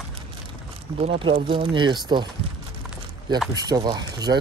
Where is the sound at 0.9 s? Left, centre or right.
Right.